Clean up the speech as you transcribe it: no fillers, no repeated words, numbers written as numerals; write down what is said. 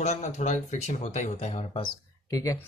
ना थोड़ा फ्रिक्शन होता ही होता है हमारे पास, ठीक है।